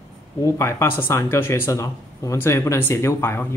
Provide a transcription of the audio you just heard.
583个学生哦，我们这边不能写600哦。